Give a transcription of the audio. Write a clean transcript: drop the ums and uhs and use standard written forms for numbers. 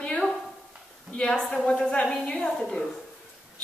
You? Yes, then what does that mean you have to do?